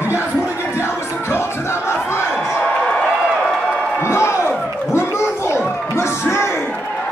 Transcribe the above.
You guys want to get down with some Cult tonight, my friends? Love Removal Machine.